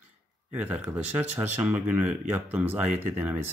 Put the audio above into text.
Evet arkadaşlar, çarşamba günü yaptığımız AYT denemesi.